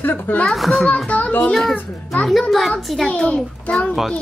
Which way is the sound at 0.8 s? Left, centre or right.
Left.